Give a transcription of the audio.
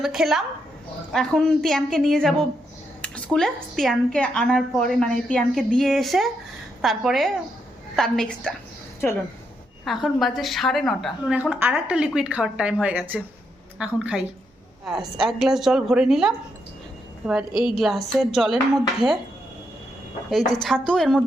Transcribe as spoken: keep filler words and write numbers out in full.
খেলাম। এখন তিয়ানকে নিয়ে যাব স্কুলে। তিয়ানকে আনার পরে, মানে তিয়ানকে দিয়ে এসে তারপরে তার নেক্সটটা। চলুন, এখন বাজে সাড়ে নটা। এখন আর একটা লিকুইড খাওয়ার টাইম হয়ে গেছে, এখন খাই। ব্যাস, এক গ্লাস জল ভরে নিলাম। এবার এই গ্লাসের জলের মধ্যে এই যে ছাতু, এর মধ্যে।